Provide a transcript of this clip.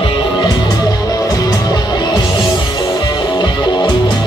(no speech)